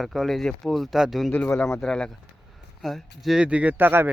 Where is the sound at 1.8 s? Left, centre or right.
Centre.